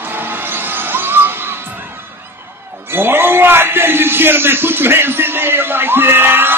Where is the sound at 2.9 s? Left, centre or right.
Right.